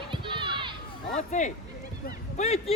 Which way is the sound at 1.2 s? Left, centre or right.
Left.